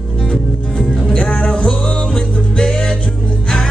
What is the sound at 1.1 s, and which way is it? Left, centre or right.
Music, left.